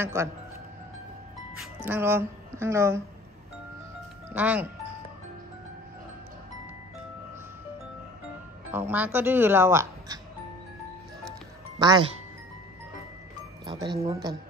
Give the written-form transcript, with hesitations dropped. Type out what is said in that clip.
นั่งก่อน นั่งลง นั่งลง นั่ง ออกมาก็ดื้อเราอะไป เราไปทางนู้นกัน